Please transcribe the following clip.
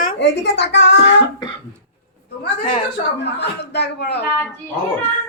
এইদিকে তাকা, তোমাদের তো সব মা।